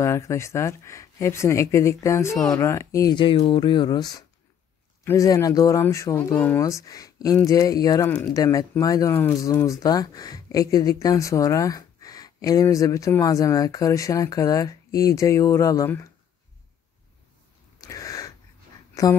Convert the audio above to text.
Arkadaşlar. Hepsini ekledikten sonra iyice yoğuruyoruz. Üzerine doğramış olduğumuz ince yarım demet maydanozumuzu da ekledikten sonra elimizde bütün malzemeler karışana kadar iyice yoğuralım. Tamam.